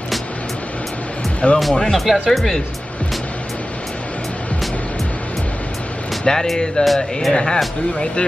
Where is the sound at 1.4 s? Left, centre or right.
Left.